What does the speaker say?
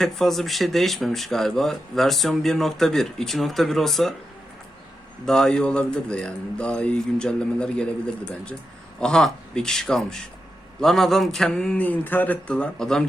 Pek fazla bir şey değişmemiş galiba. Versiyon 1.1, 2.1 olsa daha iyi olabilirdi yani. Daha iyi güncellemeler gelebilirdi bence. Aha, bir kişi kalmış. Lan adam kendini intihar etti lan. Adam.